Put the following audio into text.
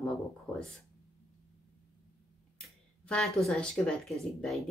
Magokhoz. Változás következik be egy.